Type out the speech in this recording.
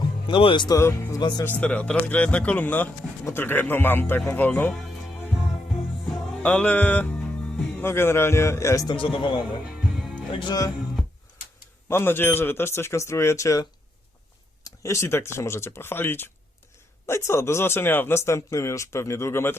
No bo jest to wzmacniacz stereo. Teraz gra jedna kolumna, bo tylko jedną mam taką wolną. Ale no generalnie ja jestem zadowolony. Także mam nadzieję, że wy też coś konstruujecie. Jeśli tak, to się możecie pochwalić. No i co, do zobaczenia w następnym już pewnie długometrażowym.